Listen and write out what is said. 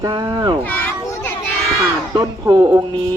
เจ้า ผ่านต้นโพองค์นี้